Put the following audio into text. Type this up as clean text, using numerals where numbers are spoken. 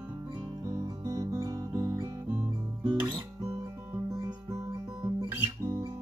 (no speech)